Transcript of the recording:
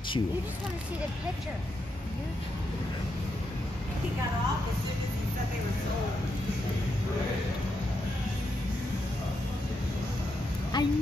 You just want to see the picture. He got off as soon as he said they were sold. I